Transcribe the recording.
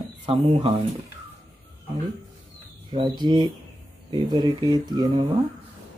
සමූහ ආණ්ඩු. හරි. රජයේ පේපර් එකේ තියෙනවා.